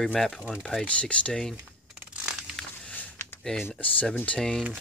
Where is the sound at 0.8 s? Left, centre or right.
Left.